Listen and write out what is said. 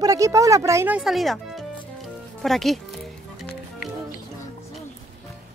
Por aquí, Paula, por ahí no hay salida. Por aquí.